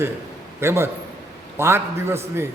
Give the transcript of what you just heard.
તેમજ 5 દિવસની.